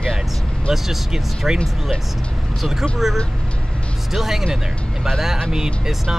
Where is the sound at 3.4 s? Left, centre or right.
Left.